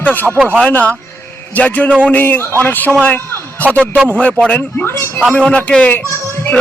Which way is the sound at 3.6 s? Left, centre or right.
Left.